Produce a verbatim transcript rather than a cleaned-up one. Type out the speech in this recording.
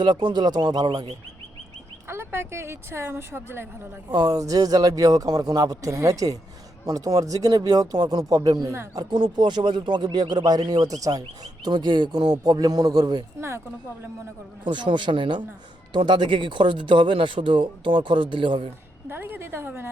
জেলা কোন জেলা তোমার ভালো লাগে? আল্লাহ পাকের ইচ্ছায় আমার সব জেলায় ভালো লাগে। ও, যে জেলায় বিয়ে হোক আমার কোনো আপত্তি নেই নাকি? মানে তোমার যেখানে বিয়ে হোক তোমার কোনো প্রবলেম নেই। না। আর কোনো প্রবাসী যদি তোমাকে বিয়ে করে বাইরে নিয়ে যেতে চায়, তুমি কি কোনো প্রবলেম মনে করবে? না, কোনো প্রবলেম মনে করবো না। কোনো সমস্যা নেই না? না। তোমার তাদেরকে কি খরচ দিতে হবে না শুধু তোমার খরচ দিলে হবে? দাঁড়িয়ে দিতে হবে না।